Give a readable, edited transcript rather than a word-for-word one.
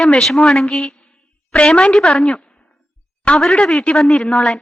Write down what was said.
വിഷമമാണെങ്കിൽ പ്രേമാന്റി പറഞ്ഞു അവരുടെ വീട്ടിൽ വന്നിരുന്നോളാൻ.